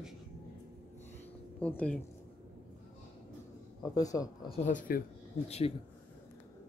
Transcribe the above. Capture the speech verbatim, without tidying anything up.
Não tem. Olha, pessoal, a churrasqueira antiga.